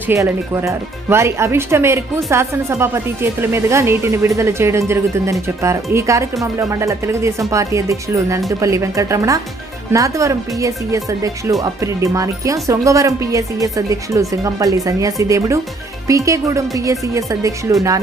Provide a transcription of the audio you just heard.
చేయాలని కోరారు. వారి అభిష్ట మేరకు శాసనసభాపతి చేతుల మీదుగా నీటిని విడుదల చేయడం జరుగుతుందని చెప్పారు. ఈ కార్యక్రమంలో మండల తెలుగుదేశం పార్టీ అధ్యక్షులు నందుపల్లి వెంకటరమణ, నాతవరం పిఎసిఎస్ అధ్యక్షులు అప్పిరెడ్డి మాణిక్యం, శృంగవరం పిఎసిఎస్ అధ్యక్షులు సింగంపల్లి సన్యాసిదేవుడు, పీకేగూడెం పిఎసిఎస్ అధ్యక్షులు నాని.